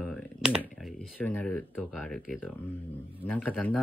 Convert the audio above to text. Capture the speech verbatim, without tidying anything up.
ね、あれ一緒になるとかあるけど、うん、なんかだんだん。